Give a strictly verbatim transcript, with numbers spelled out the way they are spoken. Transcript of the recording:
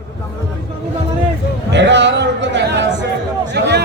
এটা আর আছে।